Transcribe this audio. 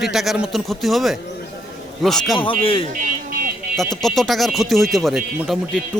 টাকার মতন ক্ষতি হবে লোকসান হবে। তাতে কত টাকার ক্ষতি হইতে পারে মোটামুটি একটু?